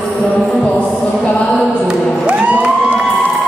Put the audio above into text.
Primo posto, Cavallo Giulia, 18.